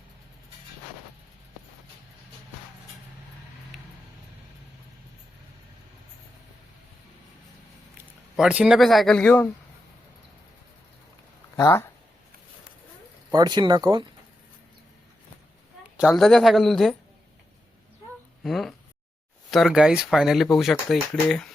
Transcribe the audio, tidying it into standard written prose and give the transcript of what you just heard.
पडशील ना पे सायकल घेऊन? हा, पडशील ना? कोण चालतं त्या सायकल तुला ते? तर गाईस, फायनली पाहू शकता इकडे.